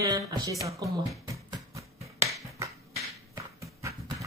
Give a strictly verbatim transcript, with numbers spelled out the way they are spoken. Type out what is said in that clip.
Hacher ça comme moi.